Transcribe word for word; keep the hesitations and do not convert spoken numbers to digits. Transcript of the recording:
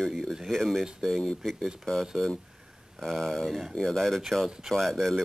It was a hit and miss thing. You pick this person. Um, Yeah. You know, they had a chance to try out their little.